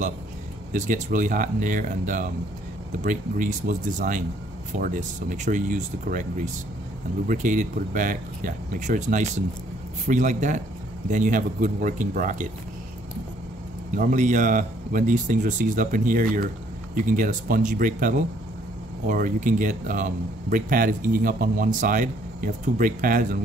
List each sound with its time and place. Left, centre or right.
0.7 s speech: right
13.9 s speech: right